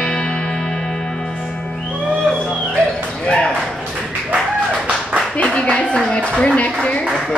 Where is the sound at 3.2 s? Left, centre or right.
Centre.